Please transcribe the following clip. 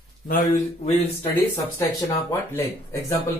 Now we will study subtraction of what? Length. Example.